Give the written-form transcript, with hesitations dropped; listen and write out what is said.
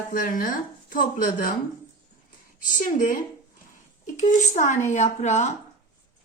Yapraklarını topladım. Şimdi 2-3 tane yaprağı.